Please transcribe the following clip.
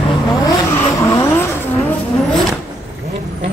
(no speech)